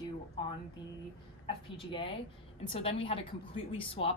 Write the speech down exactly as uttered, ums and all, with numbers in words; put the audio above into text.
On the F P G A. And so then we had to completely swap.